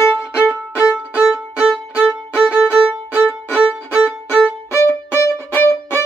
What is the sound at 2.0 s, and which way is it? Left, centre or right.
Violin, centre.